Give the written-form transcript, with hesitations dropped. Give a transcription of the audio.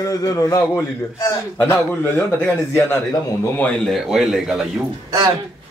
Nakũlilwe. Anakũlilwe, yo ndatĩka nĩ siana ata ila mũndũ ũmwe waĩle ĩkala yu.